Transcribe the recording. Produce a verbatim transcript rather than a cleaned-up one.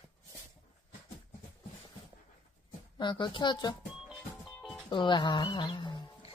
아, 그거 켜줘. 우와.